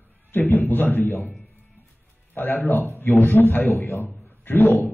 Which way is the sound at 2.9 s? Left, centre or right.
Left.